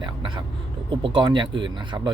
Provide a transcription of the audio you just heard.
แล้วนะครับ อุปกรณ์อย่างอื่นนะครับเรา